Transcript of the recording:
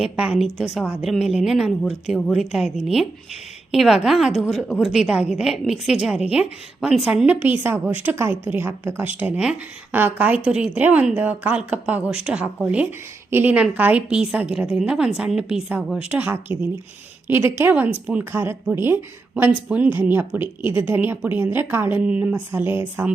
PAN ಇತ್ತು, so ಅದ್ರ ಮೇಲೇ ನಾನು ಹುರಿತಾ ಇದ್ದೀನಿ. ಇವಾಗ ಅದು ಹುರಿದಿದ್ದಾಗಿದೆ. ಮಿಕ್ಸಿ ಜಾರಿಗೆ ಒಂದು ಸಣ್ಣ ಪೀಸ್ ಆಗೋಷ್ಟು ಕಾಯಿ ತುರಿ ಹಾಕಬೇಕು ಅಷ್ಟೇ. ಕಾಯಿ ತುರಿ ಇದ್ದರೆ ಒಂದು ಕಾಲು ಕಪ್ ಆಗೋಷ್ಟು ಹಾಕ್ಕೊಳ್ಳಿ. ಇಲ್ಲಿ ನಾನು ಕಾಯಿ ಪೀಸ್ ಆಗಿರೋದ್ರಿಂದ ಒಂದು ಸಣ್ಣ ಪೀಸ್ ಆಗುವಷ್ಟು ಹಾಕಿದ್ದೀನಿ. ಇದಕ್ಕೆ 1 ಸ್ಪೂನ್ ಖಾರದ ಪುಡಿ, 1 ಸ್ಪೂನ್ ಧನಿಯಾ ಪುಡಿ. ಇದು ಧನಿಯಾ ಪುಡಿ ಅಂದರೆ ಕಾಳಿನ ಮಸಾಲೆ.